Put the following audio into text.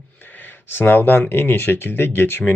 Sınavdan en iyi şekilde geçmenizi